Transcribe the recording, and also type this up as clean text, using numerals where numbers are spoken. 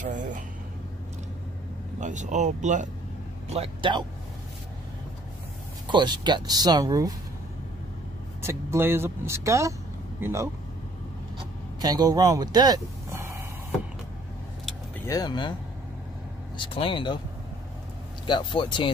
Right here. Nice all black, blacked out. Of course, you got the sunroof. Take a glaze up in the sky, you know. Can't go wrong with that. But yeah, man, it's clean though. It's got 14.